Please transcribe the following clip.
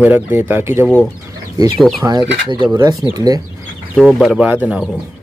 में रख दें ताकि जब वो इसको खाएं तो इसमें जब रस निकले तो बर्बाद ना हो।